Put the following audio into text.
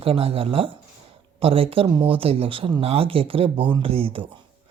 ಆಗಲ್ಲ. Per acre 35 lakh, 4 ಎಕರೆ boundary ಇದು.